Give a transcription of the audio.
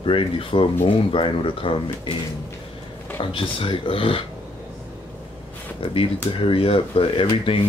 Ready for Moon vinyl to come, and I'm just like, ugh. I needed to hurry up, but everything